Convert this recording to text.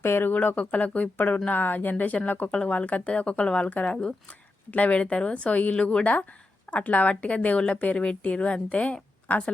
పేరు కూడా ఒక్కొక్కరికి ఇప్పుడున్న జనరేషన్లో ఒక్కొక్కరికి పలకత్తది, ఒక్కొక్కరు పలకరాదు, అట్లా పెడతారు. సో వీళ్ళు కూడా అట్లా వట్టిగా దేవుళ్ళ పేరు పెట్టిర్రు అంతే. అసలు.